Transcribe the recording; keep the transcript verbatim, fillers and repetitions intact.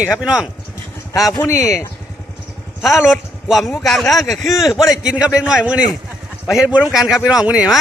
ครับพี่น้อง ถ้าผู้นี้ พารถความอยู่กลางทางก็คือบ่ได้กินครับเด็กน้อยมื้อนี้ไปเฮ็ดบุญน้ำกันครับพี่น้องมื้อนี้มา